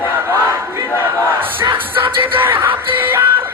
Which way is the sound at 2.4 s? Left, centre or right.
Right.